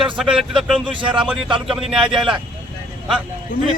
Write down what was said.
सगळ्या तिथं कळमनुरी शहरामध्ये, तालुक्यामध्ये न्याय द्यायला आहे. हा? तुम्ही.